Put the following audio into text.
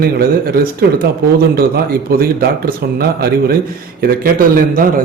கிடையாது. ரெஸ்ட் எடுத்தால் போதுன்றது தான் இப்போதைக்கு டாக்டர் சொன்ன அறிவுரை. இதை கேட்டதுலேருந்து தான்.